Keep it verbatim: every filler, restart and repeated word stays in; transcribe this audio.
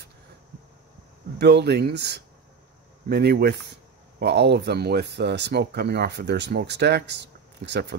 buildings, many with, well, all of them with uh, smoke coming off of their smokestacks, except for